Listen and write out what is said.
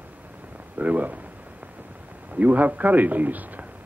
Very well. You have courage, East.